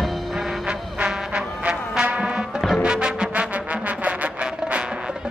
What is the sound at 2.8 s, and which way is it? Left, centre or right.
Music, centre.